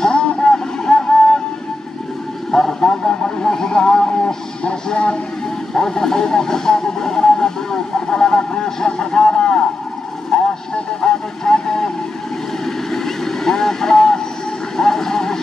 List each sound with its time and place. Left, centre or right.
0.0 s music: left
2.5 s vehicle: centre
12.9 s vehicle: centre